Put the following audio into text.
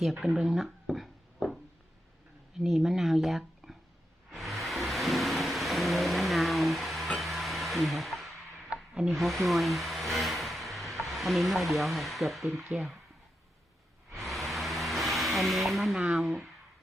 ทียบกันเบิ่งเนาะ อันนี้มะนาวยักษ์ อันนี้มะนาว นี่ค่ะ อันนี้หกหน่วย อันนี้หน่วยเดียวค่ะ เกือบเต็มแก้ว อันนี้มะนาว